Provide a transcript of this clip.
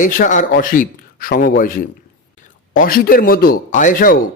আয়েশা আর অসিত সমবয়সী। অসিতের মতো আয়েশাও।